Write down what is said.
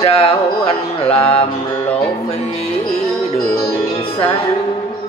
Trao anh làm lộ phí đường xa.